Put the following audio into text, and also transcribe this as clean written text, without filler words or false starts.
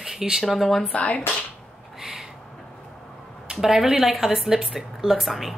On the one side. But I really like how this lipstick looks on me.